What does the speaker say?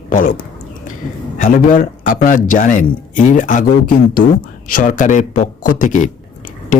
পলক। Hello viewer, আপনারা জানেন এর আগেও কিন্তু সরকারের পক্ষ থেকে।